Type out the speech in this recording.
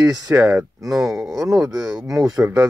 50, ну, мусор, да.